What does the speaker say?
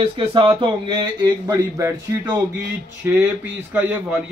इसके साथ होंगे, एक बड़ी बेडशीट होगी, 6 पीस का ये।